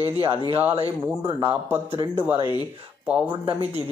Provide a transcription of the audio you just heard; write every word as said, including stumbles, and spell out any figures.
தேதி அதிகாலை மூன்று நாற்பத்தி ரெண்டு வரை பௌர்ணமி திதி.